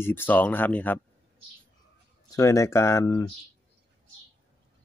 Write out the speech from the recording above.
22 นะครับนี่ครับ ช่วยในการ